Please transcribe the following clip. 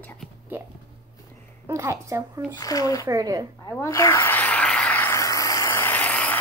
Yeah. Okay, so I'm just gonna wait for her to. I want this.